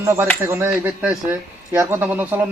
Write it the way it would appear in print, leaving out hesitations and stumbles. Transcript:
অন্য বাড়ির থেকে এই ব্যক্তি এসে ইয়ার কথা মতো চলন।